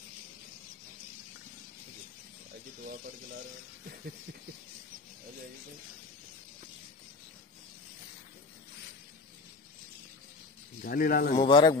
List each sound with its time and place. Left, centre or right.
10.8 s speech: left
11.3 s a man's voice: centre